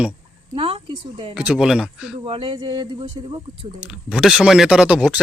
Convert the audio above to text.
না, কিছু দেয় না। কিছু বলে না। শুধু বলে যে এ দিব সে দিব, কিছু দেয় না। ভোটের সময় নেতারা তো ভোট।